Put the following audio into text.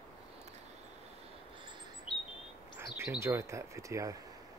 Hope you enjoyed that video.